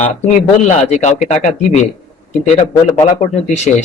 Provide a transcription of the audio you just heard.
তুমি বললা যে কাউকে টাকা দিবে, কিন্তু এটা বলা পর্যন্তই শেষ।